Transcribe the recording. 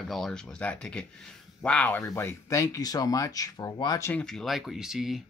was that ticket. Wow, everybody, thank you so much for watching. If you like what you see,